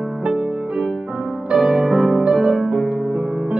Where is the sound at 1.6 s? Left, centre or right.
Centre.